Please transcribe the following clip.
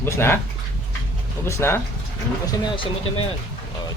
Ubus na? Ubus na? Kasi na, simutin mo yan. Oh,